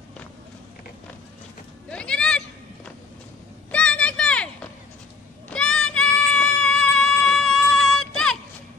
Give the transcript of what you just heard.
Döngeler. Dernek ve. Dernek.